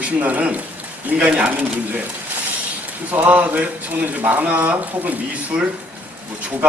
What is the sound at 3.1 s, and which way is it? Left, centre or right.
Speech, right.